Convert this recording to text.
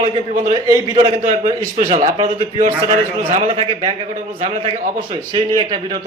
আলাইকুম প্রিয় বন্ধুরা, এই ভিডিওটা কিন্তু একবার স্পেশাল। আপনারা যদি পিওর সেটারের কোনো ঝামেলা থাকে, ব্যাংক অ্যাকাউন্টে কোনো ঝামেলা থাকে, অবশ্যই সেই নিয়ে একটা ভিডিও।